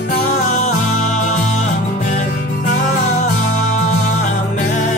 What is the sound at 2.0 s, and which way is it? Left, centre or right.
Music, left.